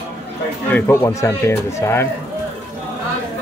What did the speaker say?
We put 110p at a time.